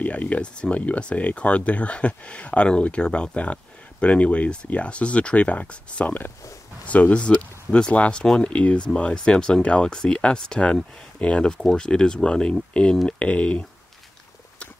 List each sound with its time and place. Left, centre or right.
0.0 s speech: left
11.4 s speech: centre